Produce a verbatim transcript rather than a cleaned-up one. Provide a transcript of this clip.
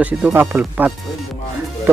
Itu kabel empat. Untuk